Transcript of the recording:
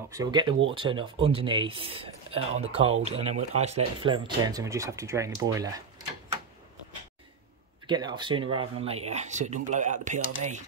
So we'll get the water turned off underneath on the cold, and then we'll isolate the flow returns, and we'll just have to drain the boiler. Get that off sooner rather than later so it don't blow out the PRV.